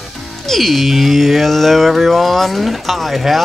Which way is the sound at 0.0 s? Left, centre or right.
Centre.